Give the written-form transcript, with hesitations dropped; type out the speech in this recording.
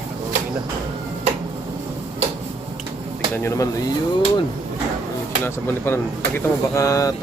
Okay na. Tignan nyo naman. Ayun. Yung sinasabon ni Paran. Pakita mo baka.